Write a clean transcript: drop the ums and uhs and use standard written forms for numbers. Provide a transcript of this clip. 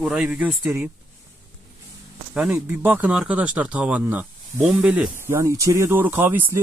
Orayı bir göstereyim. Yani bir bakın arkadaşlar tavanına. Bombeli. Yani içeriye doğru kavisli.